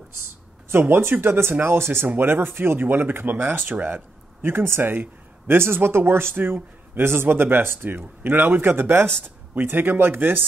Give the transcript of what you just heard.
So once you've done this analysis in whatever field you want to become a master at, you can say, this is what the worst do, this is what the best do. You know, now we've got the best, we take them like this.